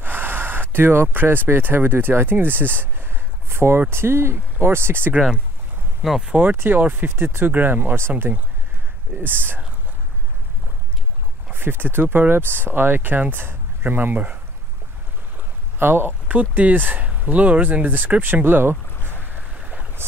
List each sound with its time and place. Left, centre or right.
0.0 s a sound: right
1.1 s speech: right
6.2 s speech: right
6.5 s speech: right
7.5 s speech: right
9.2 s speech: right
11.5 s speech: right
15.3 s a sound: right
16.3 s speech: right
19.6 s boat: right